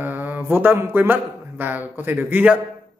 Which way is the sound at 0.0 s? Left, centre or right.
Right.